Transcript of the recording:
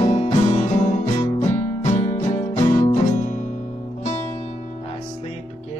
I sleep again.